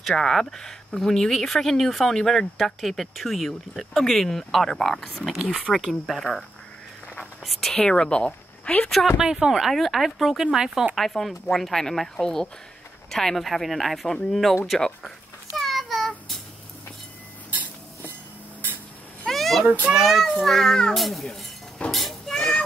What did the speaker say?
Job. When you get your freaking new phone, you better duct tape it to you. He's like, I'm getting an OtterBox. I'm like, you freaking better. It's terrible. I have dropped my phone. I've broken my iPhone one time in my whole time of having an iPhone. No joke. Butterfly filet mignon again.